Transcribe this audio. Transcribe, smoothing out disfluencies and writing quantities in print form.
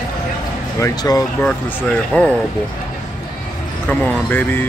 Like Charles Barkley said, horrible. Come on, baby.